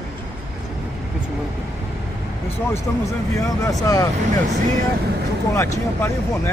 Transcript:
Pessoal, estamos enviando essa fêmeazinha chocolatinha para Ivonete.